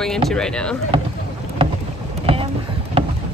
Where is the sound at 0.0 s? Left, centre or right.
Centre.